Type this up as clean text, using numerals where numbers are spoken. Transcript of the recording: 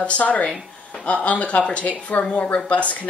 Of soldering on the copper tape for a more robust connection.